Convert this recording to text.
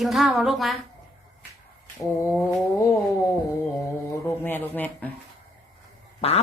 กินข้าวมาลูกมา โอ้ ลูกแม่ลูกแม่อ่ะ ป๊า